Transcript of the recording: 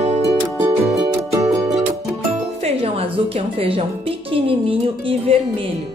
O feijão azuki é um feijão pequenininho e vermelho.